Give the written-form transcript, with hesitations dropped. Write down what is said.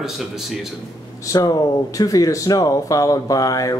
Of the season. So 2 feet of snow followed by